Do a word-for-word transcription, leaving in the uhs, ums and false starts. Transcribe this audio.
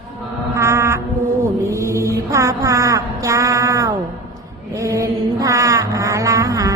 พระผู้มีพระภาคเจ้า เป็นพระอรหั